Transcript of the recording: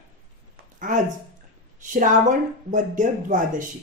आज श्रावण वद्य द्वादशी.